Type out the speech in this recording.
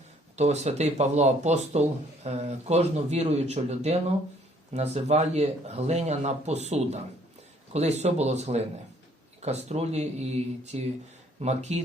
То святий Павло Апостол кожну віруючу людину називає глиняна посуда. Колись все було з глини. І каструлі, і ці маки.